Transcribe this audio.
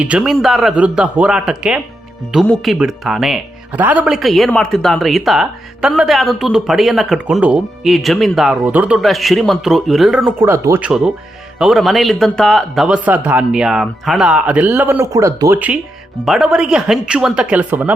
ಜಮೀನ್ದಾರರ ವಿರುದ್ಧ ಹೋರಾಟಕ್ಕೆ ಧುಮುಕಿ ಬಿಡ್ತಾನೆ. ಅದಾದ ಬಳಿಕ ಏನ್ ಮಾಡ್ತಿದ್ದ ಅಂದ್ರೆ, ಈತ ತನ್ನದೇ ಆದಂಥ ಒಂದು ಪಡೆಯನ್ನ ಕಟ್ಕೊಂಡು ಈ ಜಮೀನ್ದಾರರು, ದೊಡ್ಡ ದೊಡ್ಡ ಶ್ರೀಮಂತರು ಇವರೆಲ್ಲರನ್ನೂ ಕೂಡ ದೋಚೋದು, ಅವರ ಮನೆಯಲ್ಲಿದ್ದಂಥ ದವಸ ಧಾನ್ಯ, ಹಣ ಅದೆಲ್ಲವನ್ನು ಕೂಡ ದೋಚಿ ಬಡವರಿಗೆ ಹಂಚುವಂತ ಕೆಲಸವನ್ನ.